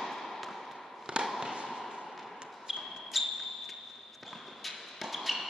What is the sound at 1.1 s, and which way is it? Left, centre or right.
Fireworks, right.